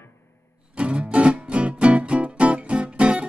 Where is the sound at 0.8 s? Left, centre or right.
Right.